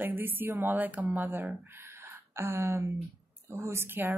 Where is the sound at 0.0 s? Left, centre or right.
Right.